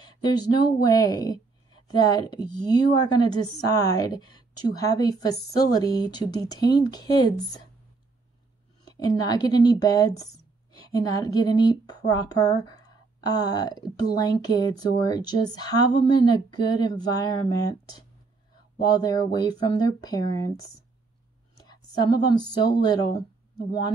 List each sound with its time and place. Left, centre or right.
0.0 s speech: centre
8.8 s speech: centre
21.5 s a woman's voice: centre